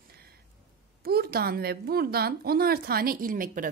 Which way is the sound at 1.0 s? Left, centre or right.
Right.